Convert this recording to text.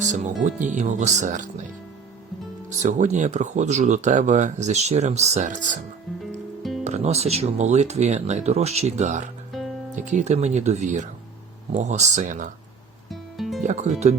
Всемогутній і милосердний, сьогодні я приходжу до Тебе зі щирим серцем, приносячи в молитві найдорожчий дар, який Ти мені довірив, мого сина. Дякую Тобі.